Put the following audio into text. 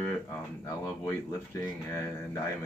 I love weightlifting, and I am